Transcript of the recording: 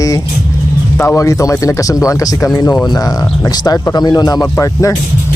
Tawag dito, may pinagkasunduan kasi kami noon na nag-start pa kami noon na mag-partner.